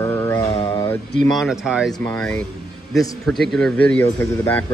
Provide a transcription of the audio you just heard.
Or demonetize this particular video because of the background.